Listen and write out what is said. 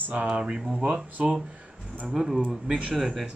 removal. So I'm going to make sure that there's